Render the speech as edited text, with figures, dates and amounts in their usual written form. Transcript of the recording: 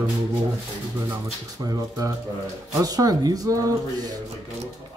Removal. There's really not much to explain about that. I was trying these out.